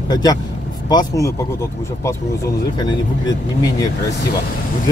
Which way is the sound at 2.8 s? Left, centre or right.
Centre.